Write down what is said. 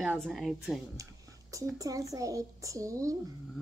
2018. 2018.